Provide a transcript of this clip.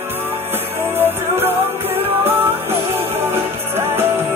อยากจะร้องคือร้องให้หมดใจ